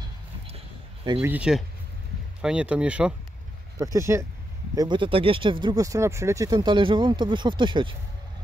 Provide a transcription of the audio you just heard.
Jak widzicie, fajnie to miesza. Praktycznie jakby to tak jeszcze w drugą stronę przelecieć tą talerzową, to by szło w to siać.